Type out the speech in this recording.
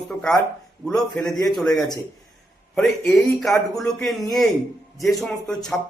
কার্ডগুলো ফেলে দিয়ে চলে গেছে। ফলে এই কার্ডগুলোকে নিয়েই যে সমস্ত